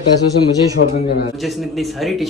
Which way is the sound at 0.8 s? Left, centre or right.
Left.